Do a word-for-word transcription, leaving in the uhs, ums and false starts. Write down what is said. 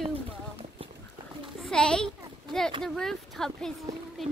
Mum. See, the, the rooftop has been.